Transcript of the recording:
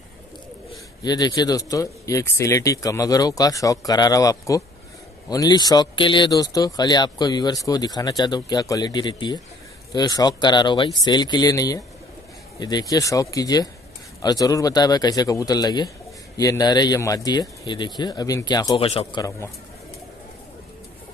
ये देखिए दोस्तों, ये एक सिलेटी कमगरों का शौक करा रहा हूँ आपको, ओनली शौक के लिए दोस्तों, खाली आपको व्यूअर्स को दिखाना चाहता हूँ क्या क्वालिटी रहती है, तो ये शौक करा रहा हूँ भाई, सेल के लिए नहीं है। ये देखिए शौक कीजिए और ज़रूर बताए भाई कैसे कबूतर लगे। ये नर है, ये मादी है। ये देखिए अभी इनकी आंखों का शौक कराऊंगा।